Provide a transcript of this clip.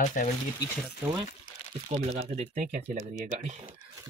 70 पीछे रखते हुए इसको हम लगा के देखते हैं कैसी लग रही है गाड़ी।